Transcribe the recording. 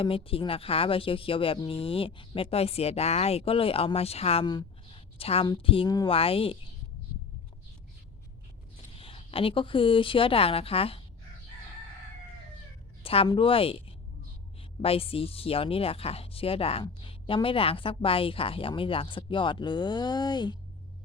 ไม่ทิ้งนะคะ ใบเขียวๆแบบนี้แม่ต้อยเสียดายก็เลยเอามาชำทิ้งไว้ อันนี้ก็คือเชื้อด่างนะคะ ชำด้วย ใบสีเขียวนี่แหละค่ะ เชื้อด่างยังไม่ด่างสักใบค่ะ ยังไม่ด่างสักยอดเลย